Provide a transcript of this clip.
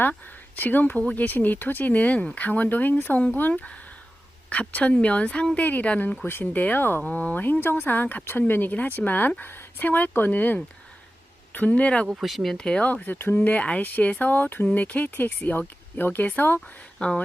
지금 보고 계신 이 토지는 강원도 횡성군 갑천면 상대리라는 곳인데요. 행정상 갑천면이긴 하지만 생활권은 둔내라고 보시면 돼요. 그래서 둔내 RC에서 둔내 KTX 역에서